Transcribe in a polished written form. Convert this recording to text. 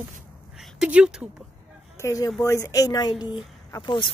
The YouTuber. KJ Boys 890. I post.